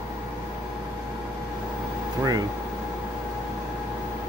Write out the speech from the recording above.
Through.